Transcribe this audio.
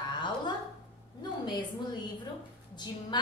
Aula, no mesmo livro de